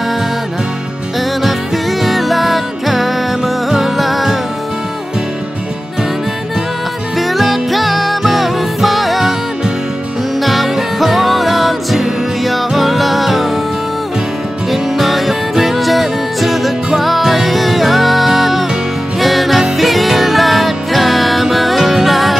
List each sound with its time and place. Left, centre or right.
2.0 s music: centre
7.2 s music: centre
10.4 s music: centre
14.7 s music: centre